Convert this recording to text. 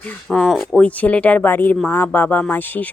ওই ছেলেটার বাড়ির মা, বাবা, মাসি।